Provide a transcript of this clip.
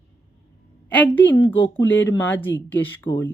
একদিন গোকুলের মা জিজ্ঞেস করলেন।